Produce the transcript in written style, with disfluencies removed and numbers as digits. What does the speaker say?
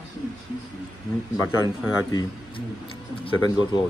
你把噪音开太低，随便做做。